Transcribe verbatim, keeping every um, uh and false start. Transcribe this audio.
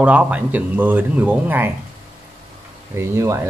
Đó khoảng chừng mười đến mười bốn ngày. Thì như vậy.